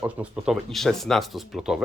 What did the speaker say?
8-splotowe i 16-splotowe.